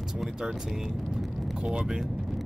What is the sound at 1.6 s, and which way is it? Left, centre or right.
Speech, right.